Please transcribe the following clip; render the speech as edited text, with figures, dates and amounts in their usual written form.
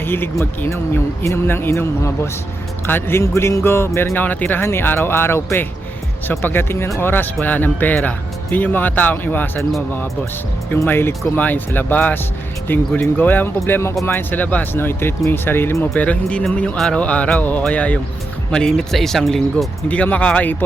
Mahilig mag-inom, yung inom ng inom, mga boss. Kahit linggo-linggo, meron nga ako natirahan eh, araw-araw pa eh. So pagdating ng oras, wala nang pera. Yun yung mga taong iwasan mo, mga boss. Yung mahilig kumain sa labas, linggo-linggo, wala mong problema kumain sa labas, no? I-treat mo yung sarili mo, pero hindi naman yung araw-araw o kaya yung malimit sa isang linggo. Hindi ka makakaipon.